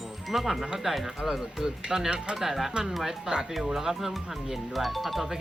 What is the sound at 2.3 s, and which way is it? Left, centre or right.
Speech, centre.